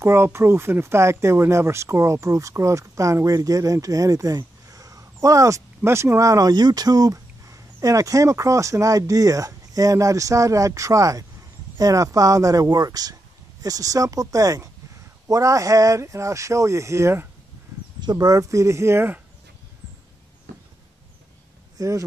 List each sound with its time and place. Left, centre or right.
0.0 s speech: right
17.7 s a sound: right
18.1 s speech: right
21.7 s speech: right